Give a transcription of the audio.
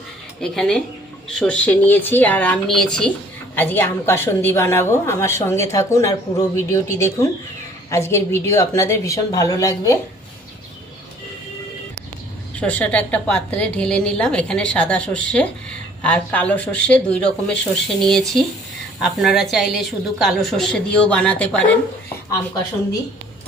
এখানে সর্ষে নিয়েছি আর আম নিয়েছি। আজকে আম কাসন্দি বানাবো। আমার সঙ্গে থাকুন আর পুরো ভিডিওটি দেখুন। আজকের ভিডিও আপনাদের ভীষণ ভালো লাগবে। সর্ষেটা একটা পাত্রে ঢেলে নিলাম। এখানে সাদা সর্ষে আর কালো সর্ষে দুই রকমের সর্ষে নিয়েছি। আপনারা চাইলে শুধু কালো সর্ষে দিয়েও বানাতে পারেন আম কাসন্দি।